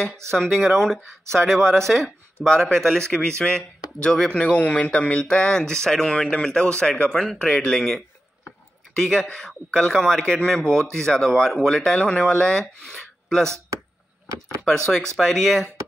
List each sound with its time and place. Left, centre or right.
0.0 s a man's voice: centre
15.1 s speech: centre